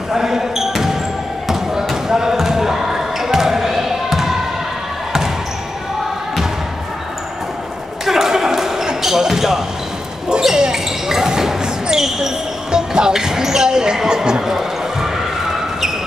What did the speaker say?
我要睡觉了。对呀，睡得东倒西歪的。